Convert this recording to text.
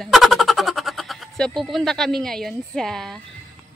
So, pupunta kami ngayon sa